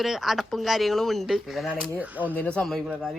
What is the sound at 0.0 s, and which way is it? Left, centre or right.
Speech, centre.